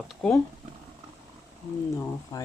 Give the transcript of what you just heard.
Środku. No, fajnie.